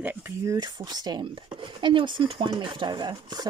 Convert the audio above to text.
That beautiful stamp. And there was some twine left over, so.